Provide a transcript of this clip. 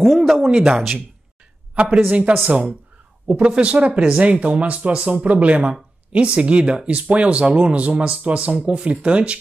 Segunda unidade. Apresentação. O professor apresenta uma situação-problema. Em seguida, expõe aos alunos uma situação conflitante.